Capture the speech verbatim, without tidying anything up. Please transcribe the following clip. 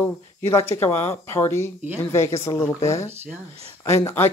You like to go out, party in Yeah, Vegas a little bit. Course, yes. And I